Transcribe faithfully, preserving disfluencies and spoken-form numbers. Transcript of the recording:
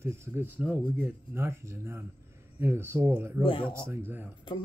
If it's a good snow, we get nitrogen out into the soil that really helps Well, things out. From